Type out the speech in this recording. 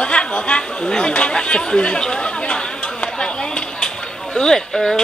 Ooh, lots of food. Ooh, and